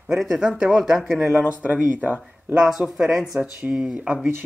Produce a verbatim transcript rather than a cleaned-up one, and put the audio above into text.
Vedete, tante volte anche nella nostra vita la sofferenza ci avvicina.